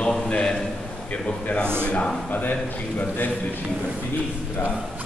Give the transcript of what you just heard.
Donne che porteranno le lampade, 5 a destra e 5 a sinistra.